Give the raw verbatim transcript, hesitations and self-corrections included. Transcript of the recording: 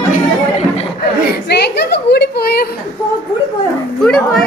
Makeup കൂടി പോയോ? കൂടി പോയോ? കൂടി പോയോ?